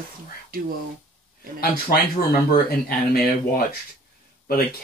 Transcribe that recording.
Duo in it. I'm trying to remember an anime I watched, but I